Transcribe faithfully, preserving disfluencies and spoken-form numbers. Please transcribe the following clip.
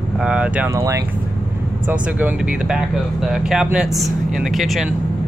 uh, down the length. It's also going to be the back of the cabinets in the kitchen.